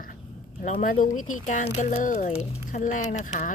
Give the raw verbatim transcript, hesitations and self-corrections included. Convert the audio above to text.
เรามาดูวิธีการกันเลย ขั้นแรกนะคะ